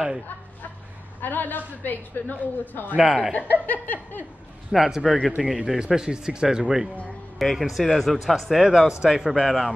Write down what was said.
And I love the beach, but not all the time. No. No, it's a very good thing that you do, especially 6 days a week. Yeah. You can see those little tufts there. They'll stay for about